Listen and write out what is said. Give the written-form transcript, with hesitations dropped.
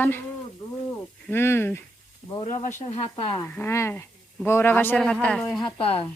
বৌরা বাঁশের হাতা। হ্যাঁ, বৌরা বাঁশের হাতা। হাতা।